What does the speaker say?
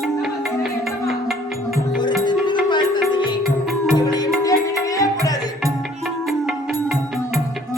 ஒரு திரும்ப தந்தையே, இவனை எப்படியே விடவே கூடாது.